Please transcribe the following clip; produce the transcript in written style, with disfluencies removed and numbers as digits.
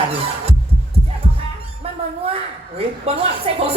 แซ่บบ่คะ มันบ่นัว อุ้ย บ่นัวใส่ผง